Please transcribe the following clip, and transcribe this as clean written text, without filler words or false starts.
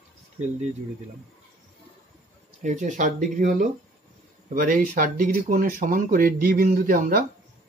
Scale দিয়ে জুড়ে দিলাম। এই হচ্ছে 60 ডিগ্রি হলো। এবার এই 60 ডিগ্রি কোণের সমান করে ডি বিন্দুতে আমরা